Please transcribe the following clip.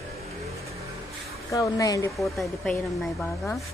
ఇంకా ఉన్నాయండి పూత, ఇది పైన ఉన్నాయి బాగా.